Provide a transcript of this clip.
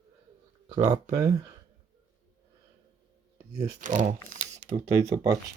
Klapy. Jest, o, tutaj zobaczcie.